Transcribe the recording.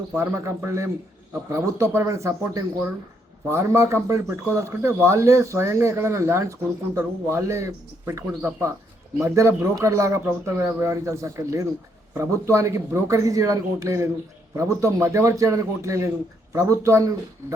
Pharma కంపెనీలు ఏం ప్రభుత్వపరమైన support ఏం కోరరు. ఫార్మా కంపెనీలు పెట్టుకోదలుచుకుంటే వాళ్ళే స్వయంగా ఎక్కడైనా ల్యాండ్స్ కొనుక్కుంటారు, వాళ్ళే పెట్టుకుంటారు తప్ప మధ్యలో బ్రోకర్ లాగా ప్రభుత్వం వ్యవహరించాల్సిన అక్కర్ లేదు. ప్రభుత్వానికి బ్రోకర్జీ చేయడానికి ఓట్లేదు, ప్రభుత్వం మధ్యవర్తి చేయడానికి ఓట్లేదు, ప్రభుత్వాన్ని.